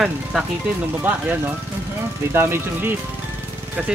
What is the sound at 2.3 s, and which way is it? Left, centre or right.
Speech, right.